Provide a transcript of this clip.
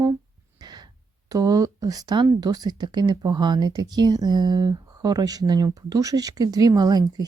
То стан досить таки непоганий. Такі хороші на ньому подушечки, дві маленькі.